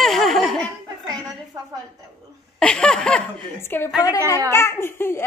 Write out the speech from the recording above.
Jeg anbefaler det for folk derude. Skal vi prøve det en anden gang?